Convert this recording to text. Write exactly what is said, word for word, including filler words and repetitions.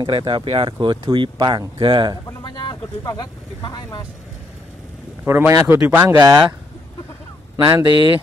Kereta api Argo Dwipangga. Apa namanya Argo Dwipangga? Dipanggain, Mas. Penumpangnya Argo Dwipangga. Nanti.